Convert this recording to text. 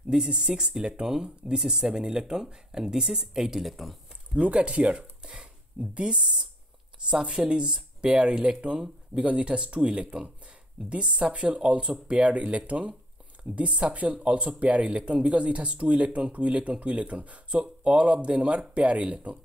This is 6 electron, this is 7 electron, and this is 8 electron. Look at here. This subshell is pair electron because it has 2 electron. This subshell also pair electron. This subshell also pair electron because it has 2 electron, 2 electron, 2 electron. So all of them are pair electron.